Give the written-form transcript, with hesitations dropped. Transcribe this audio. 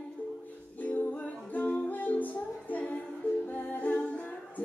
You were going to bed, but I'm not.